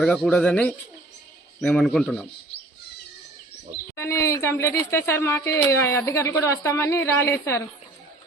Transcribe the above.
జరగకూడదని మేము అనుకుంటున్నాం. అని కంప్లైంట్ ఇస్తే సార్ మాకు అధికారులు కూడా వస్తామని రాలేదు సార్.